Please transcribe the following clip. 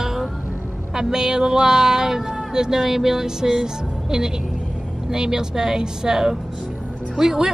I made it alive. There's no ambulances in the ambulance bay, so. We